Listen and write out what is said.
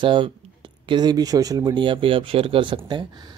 किसी भी social media पे आप शेयर कर सकते हैं।